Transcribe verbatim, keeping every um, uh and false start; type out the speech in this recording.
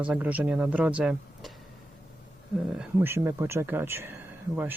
Zagrożenia na drodze. Musimy poczekać właśnie.